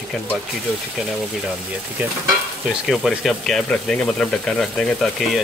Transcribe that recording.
Chicken, बाकी जो chicken है वो भी डाल दिया, ठीक है। तो इसके ऊपर इसके आप कैप रख देंगे, मतलब ढक्कन रख देंगे ताकि ये।